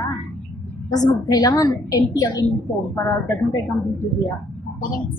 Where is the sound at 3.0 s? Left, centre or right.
Left.